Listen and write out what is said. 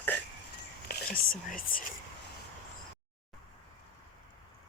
Красавець.